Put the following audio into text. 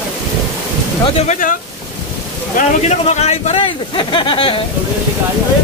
Oh, diba ito? Parang na kumakain pa rin.